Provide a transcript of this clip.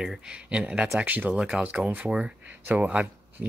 And that's actually the look I was going for. So I've, you